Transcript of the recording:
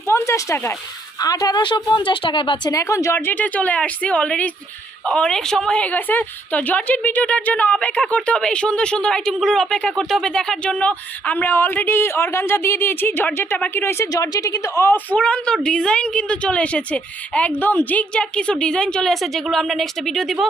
50 টাকায়, 1850 টাকায় পাচ্ছেন। এখন জর্জেটে চলে আসছি, অলরেডি অনেক সময় হয়ে গেছে, তো জর্জেট ভিডিওটার জন্য অপেক্ষা করতে হবে, এই সুন্দর সুন্দর আইটেমগুলোর অপেক্ষা করতে হবে দেখার জন্য। আমরা অলরেডি অর্গানজা দিয়ে দিয়েছি, জর্জেটটা বাকি রয়েছে। জর্জেটে কিন্তু অফুরন্ত ডিজাইন কিন্তু চলে এসেছে, একদম জিগজ্যাগ কিছু ডিজাইন চলে এসেছে, যেগুলো আমরা নেক্সট ভিডিও দিব।